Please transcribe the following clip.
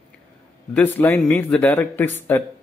This line meets the directrix at